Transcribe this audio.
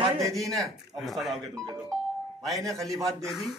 दे दी ना। अब उस्ताद आओगे तुम तो। भाई ने खलीफात दे दी।